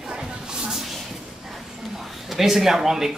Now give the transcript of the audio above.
Basically, I run the